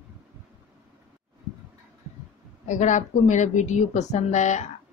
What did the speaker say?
अगर आपको मेरा वीडियो पसंद आया।